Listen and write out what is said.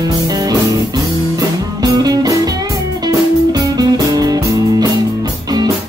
(no speech)